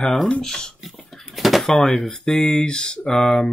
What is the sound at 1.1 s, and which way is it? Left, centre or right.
Bird, centre.